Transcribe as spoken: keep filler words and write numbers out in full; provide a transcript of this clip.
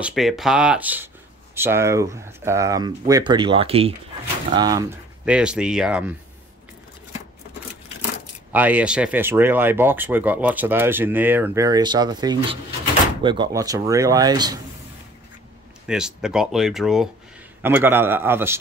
Spare parts, so um, we're pretty lucky. Um, there's the um, A S F S relay box. We've got lots of those in there and various other things. We've got lots of relays. There's the Gottlieb drawer, and we've got other, other